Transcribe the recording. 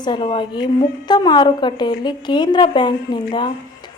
ಸಲುವಾಗಿ ಮುಕ್ತ ಮಾರುಕಟ್ಟೆಯಲ್ಲಿ ಕೇಂದ್ರ ಬ್ಯಾಂಕ್ನಿಂದ.